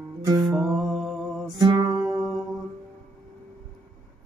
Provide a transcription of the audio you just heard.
فا صول.